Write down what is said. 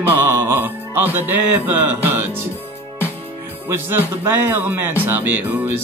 More of the neighborhood. Which of the mailman tell me who is.